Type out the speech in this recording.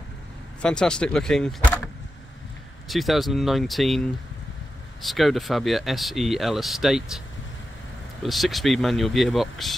Fantastic looking 2019 Skoda Fabia SEL Estate with a 6-speed manual gearbox.